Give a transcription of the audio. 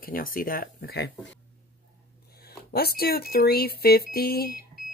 Can y'all see that? Okay. Let's do 350.